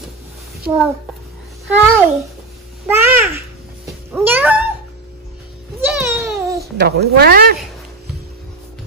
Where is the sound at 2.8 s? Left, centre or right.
Centre.